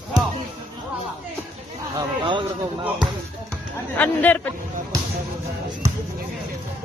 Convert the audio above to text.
Ah, matawag ra ko na. Under pa.